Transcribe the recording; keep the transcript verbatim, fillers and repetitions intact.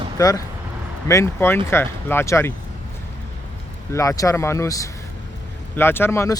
तर main point काय? लाचारी. लाचार माणूस, लाचार माणूस.